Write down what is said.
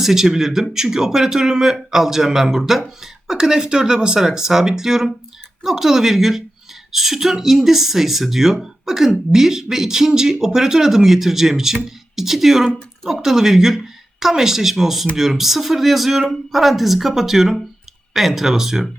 Seçebilirdim. Çünkü operatörümü alacağım ben burada. Bakın, F4'e basarak sabitliyorum. Noktalı virgül. Sütun indis sayısı diyor. Bakın, 1 ve ikinci operatör adımı getireceğim için 2 diyorum. Noktalı virgül. Tam eşleşme olsun diyorum. 0 yazıyorum. Parantezi kapatıyorum ve Enter'a basıyorum.